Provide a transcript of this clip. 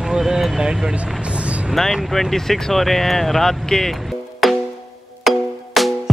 और 9:26 हो रहे हैं रात के।